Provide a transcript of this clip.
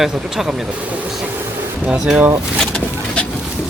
해서 쫓아갑니다. 안녕하세요.